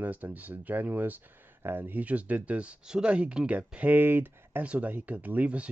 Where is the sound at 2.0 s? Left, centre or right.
Right.